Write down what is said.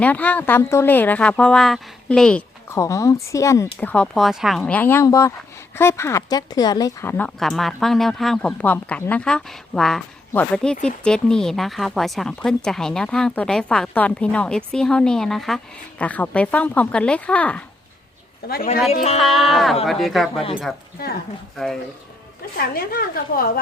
แนวทางตามตัวเลขนะคะ เพราะว่าเลขของเซียนคอพอช่างเนี่ยยังบ่เคยผ่านจักเทือเลยค่ะเนาะก็มาฟังแนวทางพร้อมๆกันนะคะ ว่างวดวันที่ 17 นี้นะคะ พอช่างเพิ่นจะให้แนวทางตัวใดฝากตอนพี่น้อง FC เฮาแน่นะคะก็เข้าไปฟังพร้อมกันเลยค่ะ สวัสดีค่ะ สวัสดีครับสวัสดีครับ ค่ะ ไอ้ มาถามแนวทางกับพ่อ.